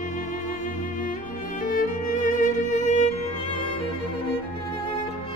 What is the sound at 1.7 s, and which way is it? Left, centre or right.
Music, left.